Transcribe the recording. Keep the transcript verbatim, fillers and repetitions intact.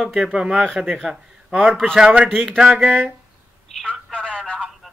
Okay, पमा खदेखा। और पेशावर ठीक ठाक है? शुक्र है।